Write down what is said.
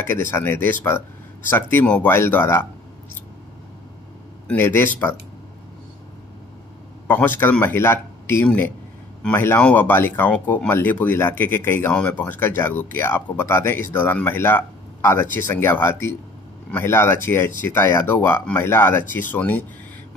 के दिशा निर्देश पर शक्ति मोबाइल द्वारा निर्देश पर पहुंचकर महिला टीम ने महिलाओं व बालिकाओं को मल्हीपुर इलाके के कई गांवों में पहुंचकर जागरूक किया। आपको बता दें, इस दौरान महिला आरक्षी संज्ञा भारती, महिला आरक्षी सीता यादव व महिला आरक्षी सोनी।